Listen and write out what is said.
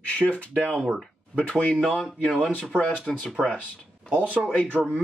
Shift downward between unsuppressed and suppressed. Also a